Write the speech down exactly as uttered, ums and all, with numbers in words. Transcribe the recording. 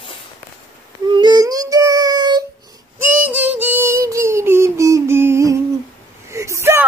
Stop!